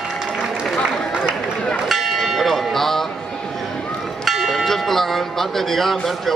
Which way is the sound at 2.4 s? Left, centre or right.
Centre.